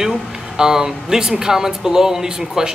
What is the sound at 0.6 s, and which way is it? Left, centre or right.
Speech, centre.